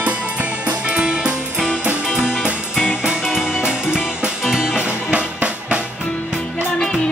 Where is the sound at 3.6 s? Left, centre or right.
Centre.